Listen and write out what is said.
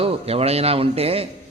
ఎవడైనా ఉంటే.